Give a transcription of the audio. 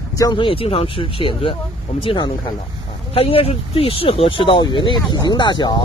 江豚也经常吃赤眼鳟，我们经常能看到啊。它应该是最适合吃刀鱼，那个体型大小。